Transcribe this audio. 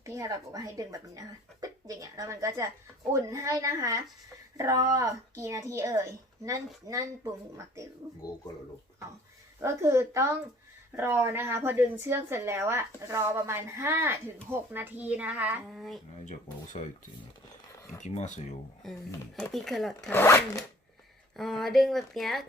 พี่แครอทบอกว่าให้ดึงแบบนี้นะคะปึ๊ดอย่างเงี้ยแล้วมันก็จะอุ่นให้นะคะ รอกี่นาทีเอ่ย นั่นปุ่มมักติ 5から6。 ก็คือต้องรอนะคะ พอดึงเชือกเสร็จแล้วอะรอประมาณ5ถึง6นาทีนะคะ はい、じゃあこれ押さえてね。いきますよ。 ให้พี่แครอททำให้อ๋อ ดึงแบบเนี้ย。